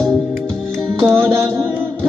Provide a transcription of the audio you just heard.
Có đắng.